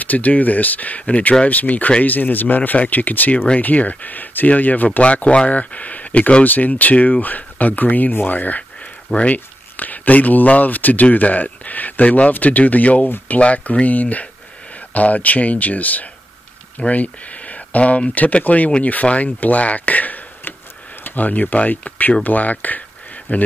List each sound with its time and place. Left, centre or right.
0.0 s speech: left